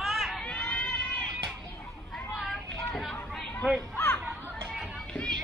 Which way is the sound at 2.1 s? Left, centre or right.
Centre.